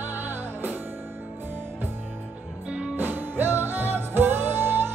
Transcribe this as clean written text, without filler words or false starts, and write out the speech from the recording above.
You're as